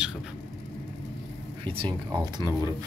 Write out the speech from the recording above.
Çıxıb. Fitting altını vurub.